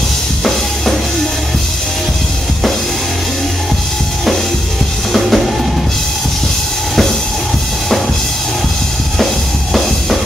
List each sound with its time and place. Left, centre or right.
5.1 s drum kit: centre